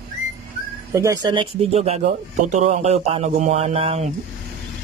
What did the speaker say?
So guys, sa next video tuturuan kayo paano gumawa ng